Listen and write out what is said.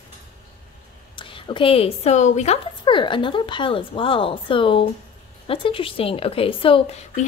Okay, so we got this for another pile as well. So that's interesting. Okay, so we